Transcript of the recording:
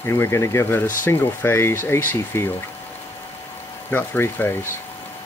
And we're going to give it a single phase AC field, not three phase.